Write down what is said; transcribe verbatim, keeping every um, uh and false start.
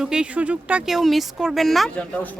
এই সুযোগটা কেউ মিস করবেন না। ডিজাইনটাও।